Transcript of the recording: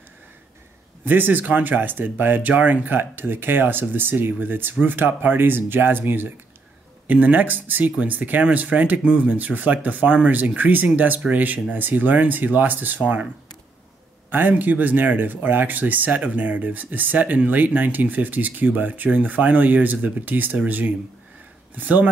This is contrasted by a jarring cut to the chaos of the city with its rooftop parties and jazz music. In the next sequence, the camera's frantic movements reflect the farmer's increasing desperation as he learns he lost his farm. I Am Cuba's narrative, or actually set of narratives, is set in late 1950s Cuba during the final years of the Batista regime. The film